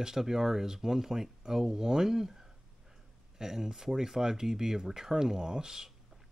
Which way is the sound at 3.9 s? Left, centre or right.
Centre.